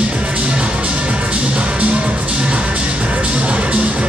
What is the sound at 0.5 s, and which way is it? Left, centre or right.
Music, right.